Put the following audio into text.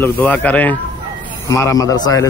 लोग दुआ करें हमारा मदरसा।